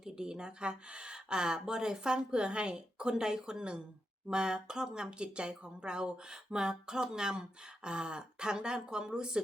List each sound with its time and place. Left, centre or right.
0.0 s speech: centre